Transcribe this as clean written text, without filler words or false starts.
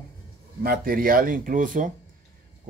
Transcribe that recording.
Material incluso.